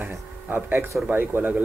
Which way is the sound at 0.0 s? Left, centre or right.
Right.